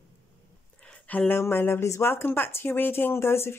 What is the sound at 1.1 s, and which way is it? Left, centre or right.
Speech, left.